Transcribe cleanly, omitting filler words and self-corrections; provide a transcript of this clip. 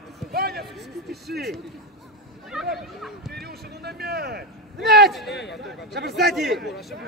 Ваня, Спеши! Кирюша, ну на мяч! Мяч! Шабр сзади!